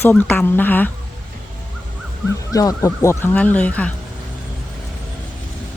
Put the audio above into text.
ส้มตำนะคะ ยอดอวบๆทั้งนั้นเลยค่ะ